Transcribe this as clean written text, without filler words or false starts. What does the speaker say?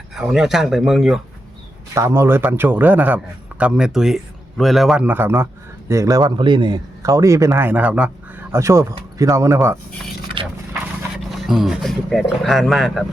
เอาแนวทางไปเมืองอยู่ ตามมารวยปันโชคเด้อนะครับ กับแม่ตุ้ยรวยรายวันนะครับเนาะเด็กรายวันพอลี่นี่เขาดีเป็นไห้นะครับเนาะเอาโชว์พี่น้องเบิ่งนะพ่อ ครับ วันที่8ที่ผ่านมาครับ